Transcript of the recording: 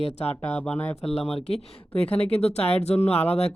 চাটা বানায় ফেললাম আর কি। তো এখানে কিন্তু চায়ের জন্য আলাদা।